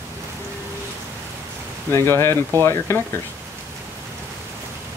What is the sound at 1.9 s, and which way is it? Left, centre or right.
Speech, left.